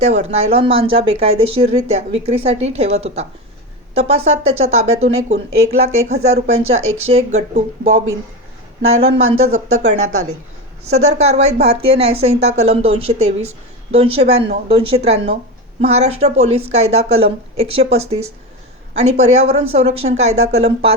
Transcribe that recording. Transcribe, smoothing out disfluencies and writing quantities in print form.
रस्त्यावर नायलॉन मांजा बेकायदेशीररित्या विक्रीसाठी ठेवत होता. तपासात त्याच्या ताब्यातून एकूण 1,01,000 रुपयांच्या 101 गट्टू बॉबिन नायलॉन मांजा जप्त करण्यात आले. सदर कारवाईत भारतीय न्यायसंहिता कलम 223, 292, 293, महाराष्ट्र पोलीस कायदा कलम 135 आणि पर्यावरण संरक्षण कायदा कलम 5.